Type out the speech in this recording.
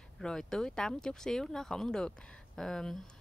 Rồi tưới tắm chút xíu nó không được.